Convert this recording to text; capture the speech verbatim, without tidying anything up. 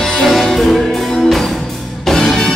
Someday.